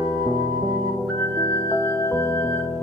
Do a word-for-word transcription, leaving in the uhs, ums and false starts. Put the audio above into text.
(no speech)